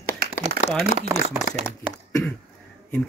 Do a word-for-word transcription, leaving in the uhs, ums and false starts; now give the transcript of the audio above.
एक पानी की जो समस्या है इनकी।